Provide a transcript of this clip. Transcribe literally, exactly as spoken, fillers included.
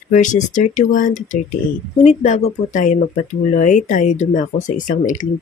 verses thirty-one to thirty-eight. Ngunit bago po tayo magpatuloy, tayo dumako sa isang maikling